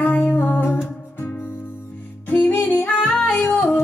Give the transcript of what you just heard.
愛を、君に愛を。